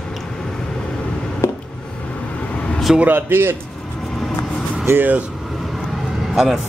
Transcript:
So what I did is I done